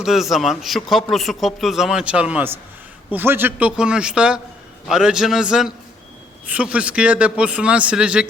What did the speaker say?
Zaman, şu kablosu koptuğu zaman çalmaz. Ufacık dokunuşta aracınızın su fıskiye deposundan silecek.